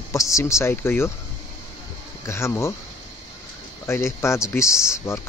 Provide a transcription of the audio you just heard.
पश्चिम साइडको यो घाम हो। अहिले 5:20 भर्खर।